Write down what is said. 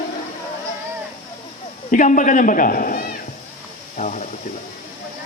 ಈಗ ಅಂಬಕ ಜಂಬಕ ಯಾವ ಹಾಡು ಗೊತ್ತಿಲ್ಲ.